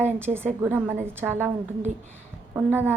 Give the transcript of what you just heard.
చేసే గుణం అనేది చాలా ఉంటుంది. ఉన్న.